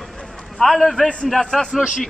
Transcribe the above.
Alle wissen, dass das nur Schikane.